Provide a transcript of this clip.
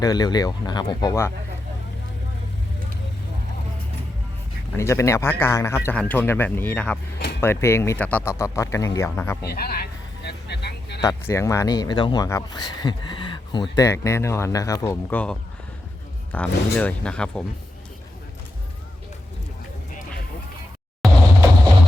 เดินเร็วๆนะครับผมเพราะว่า อันนี้จะเป็นแนวภาคกลางนะครับ จะหันชนกันแบบนี้นะครับ เปิดเพลงมีแต่ตัดตัดตัดตัดกันอย่างเดียวนะครับผม ตัดเสียงมานี่ไม่ต้องห่วงครับ หูแตกแน่นอนนะครับผมก็ตามนี้เลยนะครับผม